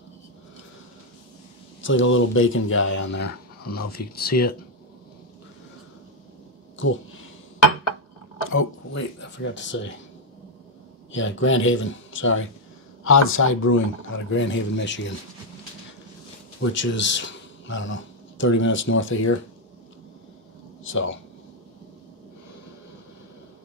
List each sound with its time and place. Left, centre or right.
1.8 s speech: left
8.5 s speech: left
11.1 s speech: left
16.7 s speech: left
20.8 s speech: left